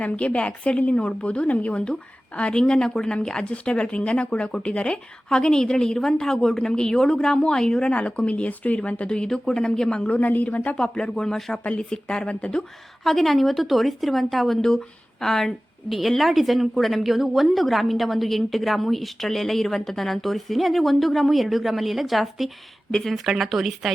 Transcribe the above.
ನಮಗೆ ಬ್ಯಾಕ್ ಸೈಡಲ್ಲಿ ನೋಡ್ಬೋದು, ನಮಗೆ ಒಂದು ರಿಂಗನ್ನು ಕೂಡ, ನಮಗೆ ಅಡ್ಜಸ್ಟಬಲ್ ರಿಂಗನ್ನು ಕೂಡ ಕೊಟ್ಟಿದ್ದಾರೆ. ಹಾಗೆಯೇ ಇದರಲ್ಲಿ ಇರುವಂತಹ ಗೋಲ್ಡ್ ನಮಗೆ 7 ಗ್ರಾಮು 504 ಮಿಲಿಯಷ್ಟು ಇರುವಂಥದ್ದು. ಇದು ಕೂಡ ನಮಗೆ ಮಂಗಳೂರಿನಲ್ಲಿ ಇರುವಂಥ ಪಾಪ್ಯುಲರ್ ಗೋಲ್ಡ್ ಶಾಪಲ್ಲಿ ಸಿಗ್ತಾ ಇರುವಂಥದ್ದು. ಹಾಗೆ ನಾನು ಇವತ್ತು ತೋರಿಸ್ತಿರುವಂತಹ ಒಂದು ಎಲ್ಲ ಡಿಸೈನ್ ಕೂಡ ನಮಗೆ ಒಂದು 1 ಗ್ರಾಮಿಂದ ಒಂದು 8 ಗ್ರಾಮು ಇಷ್ಟರಲ್ಲೆಲ್ಲ ಇರುವಂಥದ್ದನ್ನು ನಾನು ತೋರಿಸ್ತೀನಿ. ಅಂದರೆ 1 ಗ್ರಾಮು, 2 ಗ್ರಾಮಲ್ಲಿ ಎಲ್ಲ ಜಾಸ್ತಿ ಡಿಸೈನ್ಸ್ಗಳನ್ನ ತೋರಿಸ್ತಾ.